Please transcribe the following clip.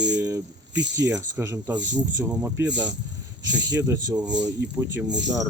Піке, скажімо так, звук цього мопеда, шахеда цього, і потім удар.